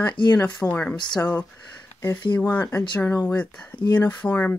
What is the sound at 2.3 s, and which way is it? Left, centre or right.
Speech, centre.